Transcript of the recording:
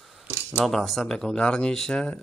Dobra, Sebek, ogarnij się.